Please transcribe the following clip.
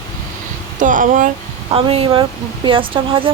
তো আমি এবার পেঁয়াজটা ভাজা।